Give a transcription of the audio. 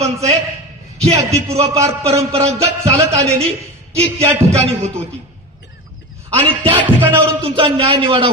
पंचायत ही अगदी पूर्वापार परंपरागत चालत आलेली ती त्या ठिकाणी होत होती आणि त्या ठिकाणावरून तुमचा न्याय निवाडा.